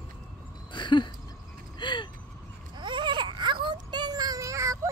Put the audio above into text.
Ako din, Mami. Ako.